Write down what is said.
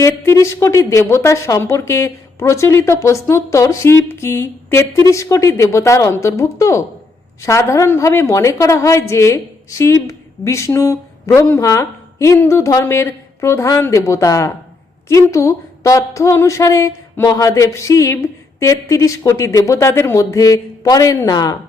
33 কোটি দেবতা সম্পর্কে প্রচলিত প্রশ্নোত্তর। শিব কি 33 কোটি দেবতার অন্তর্ভুক্ত? সাধারণভাবে মনে করা হয় যে শিব, বিষ্ণু, ব্রহ্মা হিন্দু ধর্মের প্রধান দেবতা, কিন্তু তথ্য অনুসারে মহাদেব শিব 33 কোটি দেবতাদের মধ্যে পড়েন না।